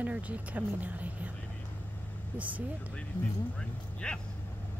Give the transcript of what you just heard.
Energy coming out of him. You see it? Mm-hmm. Yes.